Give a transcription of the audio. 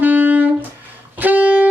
(no speech)